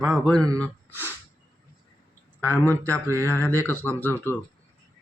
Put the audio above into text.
भावा बहिणींनो, काय म्हणते आपले ह्या एकच काम जमतो.